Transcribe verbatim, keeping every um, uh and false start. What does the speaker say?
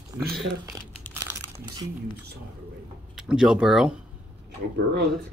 You just gotta. You see, you saw it already. Joe Burrow. Joe Burrow, that's